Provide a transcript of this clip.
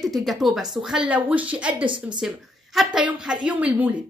الجاتوه بس، وخلى وشي قد سمسمه حتى يوم المولد.